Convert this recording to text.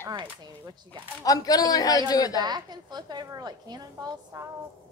All right, Sammy, what you got? I'm gonna learn how to do it back and flip over like cannonball style.